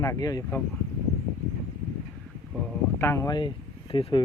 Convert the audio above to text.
หนักเยอะอยู่ครับ ก็ตั้งไว้เฉ